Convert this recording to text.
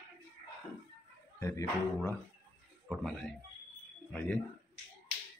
ये पूरा कोटमाला है और ये।